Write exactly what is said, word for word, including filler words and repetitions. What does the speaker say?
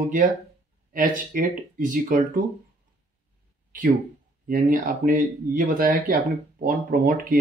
हो गया H eight is equal to Q, यानी आपने ये बताया कि आपने पॉन प्रमोट किए।